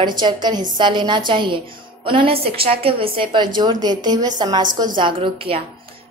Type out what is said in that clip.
बढ़ चढ़कर हिस्सा लेना चाहिए। उन्होंने शिक्षा के विषय पर जोर देते हुए समाज को जागरूक किया।